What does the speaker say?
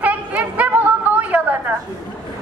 Teklifte bulunduğu yalanı.